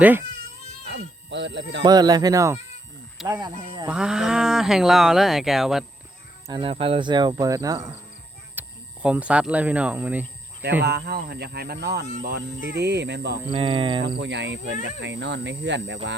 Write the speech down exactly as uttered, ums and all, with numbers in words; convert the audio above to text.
เด้ เปิดเลยพี่น้อง เปิดเลยพี่น้อง แล้วงานให้ ป้าแห่งรอเลยไอ้แก้วบัดอันนั้นพาราเซลเปิดเนาะคมซัดเลยพี่น้องมื้อนี้ แต่ว่าเฮาหันอยากให้มันนอนบอลดีๆแม่นบอก แม่น ทางผู้ใหญ่เพิ่นอยากให้นอนในเฮือนแบบว่า